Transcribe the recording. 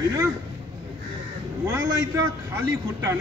होइन? उहाँलाई त खाली खुट्टा।